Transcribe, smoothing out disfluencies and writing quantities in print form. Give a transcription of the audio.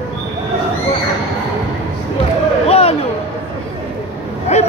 والو.